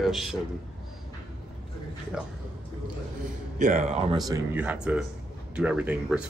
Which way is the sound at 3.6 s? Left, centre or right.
Right.